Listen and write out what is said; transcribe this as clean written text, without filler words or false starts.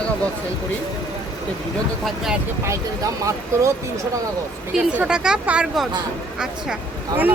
টাকা গজ সেল করি। তো ভিডিওতে থাকবে আজকে পাইকারি দাম মাত্র 300 টাকা গজ, ঠিক আছে? 300 টাকা পার গজ। হ্যাঁ। আচ্ছা। কারণ